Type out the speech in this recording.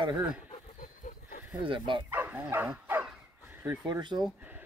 Out of her. What is that, about, I don't know, 3 foot or so?